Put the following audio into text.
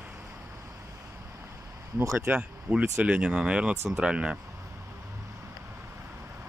Ну, хотя улица Ленина, наверное, центральная.